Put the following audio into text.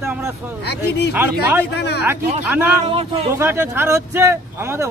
আমরা ছাড় পাই, একই থানা গোঘাটে ছাড় হচ্ছে আমাদের।